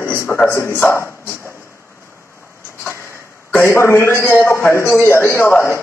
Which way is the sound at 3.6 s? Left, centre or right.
Left.